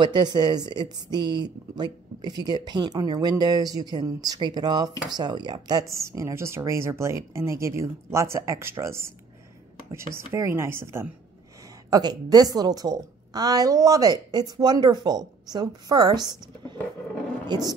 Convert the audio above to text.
What this is, it's the, like, if you get paint on your windows, you can scrape it off. So yeah, that's, you know, just a razor blade, and they give you lots of extras, which is very nice of them. Okay, this little tool, I love it. It's wonderful. So first, it's